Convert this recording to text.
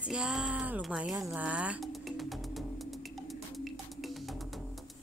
Ya lumayan lah.